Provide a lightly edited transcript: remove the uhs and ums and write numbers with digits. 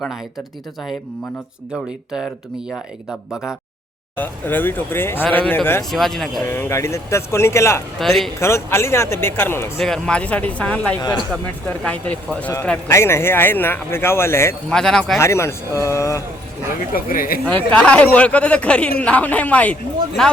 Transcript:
पण आहे. तर तिथंच आहे मनोज गवळी. तर तुम्ही या एकदा बघा. रवी टोकरे. हा, रवी टोकरे, शिवाजीनगर. गाडीला टच कोणी केला तरी खरंच आली ना तर बेकार माणूस. बेकार. माझ्यासाठी सांग, लाईक कर, कमेंट कर, काहीतरी सबस्क्राईब कर. ऐक ना, हे आहेत ना आपले गाववाले आहेत. माझं नाव काय? भारी माणूस. रवी टोकरे. अरे काय ओळखत तर खरी, नाव नाही माहीत नाव.